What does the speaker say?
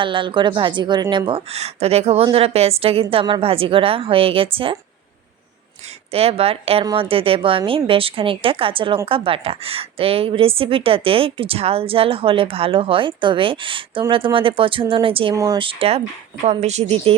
লাল লাল করে ভাজি করে নেব। তো দেখো বন্ধুরা, পেঁয়াজটা কিন্তু আমার ভাজি করা হয়ে গেছে। তো এবার এর মধ্যে দেব আমি বেশ খানিকটা কাঁচা লঙ্কা বাটা। তো এই রেসিপিটাতে একটু ঝাল ঝাল হলে ভালো হয়, তবে তোমরা তোমাদের পছন্দ অনুযায়ী মরিচটা কম বেশি দিতেই।